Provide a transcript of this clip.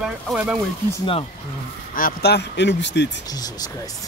Enwere ebe nwere ike isi na anyị apụta Enugu Steeti. Jesus Christ.